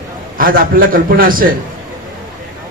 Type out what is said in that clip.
आज आपल्याला कल्पना असेल.